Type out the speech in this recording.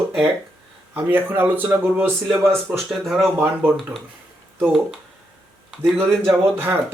1। আমি এখন আলোচনা করব সিলেবাস, প্রশ্নের ধারা ও মান বন্টন। তো দীর্ঘদিন যাবৎ, হ্যাঁ,